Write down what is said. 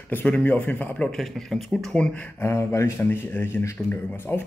Das würde mir auf jeden Fall upload-technisch ganz gut tun, weil ich dann nicht hier eine Stunde irgendwas aufnehme.